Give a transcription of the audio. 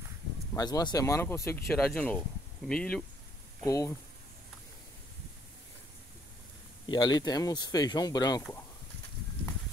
Mais uma semana eu consigo tirar de novo. Milho, couve. E ali temos feijão branco.